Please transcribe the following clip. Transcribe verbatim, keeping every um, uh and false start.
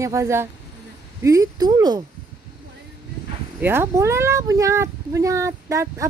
Faza. Itu loh. Ya bolehlah punya punya dat,